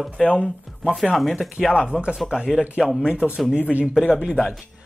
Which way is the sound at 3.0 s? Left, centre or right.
Centre.